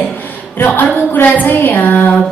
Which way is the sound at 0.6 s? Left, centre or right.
Left.